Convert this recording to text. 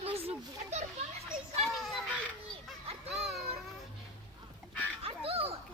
Артур, помниш той камінь на війні? Артур! Артур!